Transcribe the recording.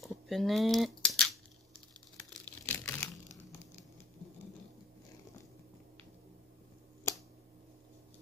Open it.